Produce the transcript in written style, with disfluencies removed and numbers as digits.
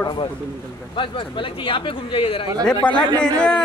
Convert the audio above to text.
बस बस पलक जी यहाँ पे घूम जाइए जरा। अरे पलक नहीं रे।